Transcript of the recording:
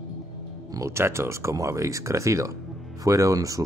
Muchachos, cómo habéis crecido, fueron sus